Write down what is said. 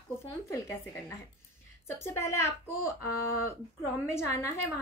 आपको form fill कैसे करना है। सबसे पहले आपको क्रोम में जाना है, वहाँ।